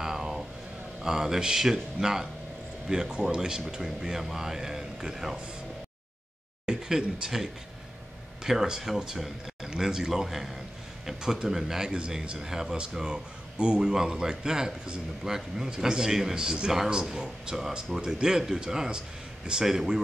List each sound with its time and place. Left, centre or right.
0.0 s vehicle: centre
1.0 s speech: centre
6.6 s speech: centre
8.5 s speech: centre